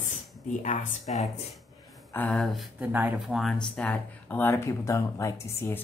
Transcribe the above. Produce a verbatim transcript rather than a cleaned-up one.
The aspect of the Knight of Wands that a lot of people don't like to see.